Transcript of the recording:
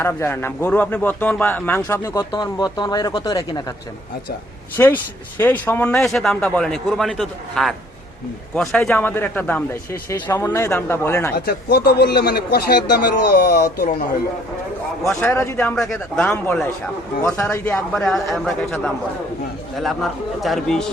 খারাপ জানেন না। গরু আপনি বর্তমান মাংস আপনি বর্তমান বাজারে কত করে কিনা খাচ্ছেন? আচ্ছা, সেই সমন্বয়ে সে দামটা বলেনি। কোরবানি তো থাক, কষাই যে আমাদের একটা দাম দেয়, সেই সমন্বয়ে দামটা বলে নাই। আচ্ছা, কত বললে মানে কষায়ের দামের তুলনা হইলো? কষাইরা যদি আমরা দাম বলে সব, কষাইরা যদি একবারে আমরা এসব দাম বলে, তাহলে আপনার 4.20।